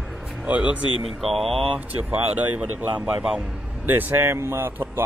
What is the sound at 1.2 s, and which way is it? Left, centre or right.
Speech, centre.